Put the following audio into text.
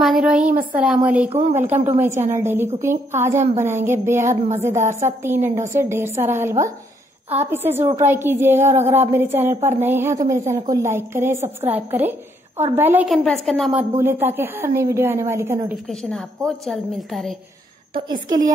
रहीम, अस्सलाम वालेकुम। Welcome to my channel daily cooking. आज हम बनाएंगे बेहद मज़ेदार सा 3 अंडों से ढेर सारा हलवा। आप इसे ज़रूर ट्राई कीजिएगा और अगर आप मेरे चैनल पर नए हैं तो मेरे चैनल को लाइक करें, सब्सक्राइब करें और bell icon press करना मत भूलें ताकि हर नई वीडियो आने वाली का नोटिफिकेशन आपको जल्द मिलता रहे। तो इसके लिए